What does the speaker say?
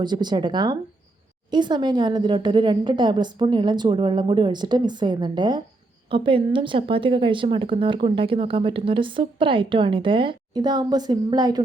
യോജിപ്പിച്ചെടുക്കാം. ഈ സമയം ഞാനതിലോട്ടൊരു 2 ടേബിൾ സ്പൂൺ ഇളം ചൂടുവെള്ളം കൂടി ഒഴിച്ചിട്ട് മിക്സ് ചെയ്യുന്നുണ്ട്. അപ്പോൾ എന്നും ചപ്പാത്തിയൊക്കെ കഴിച്ച് മടുക്കുന്നവർക്ക് ഉണ്ടാക്കി നോക്കാൻ പറ്റുന്നൊരു സൂപ്പർ ഐറ്റമാണിത്. ഇതാവുമ്പോൾ സിമ്പിളായിട്ട്.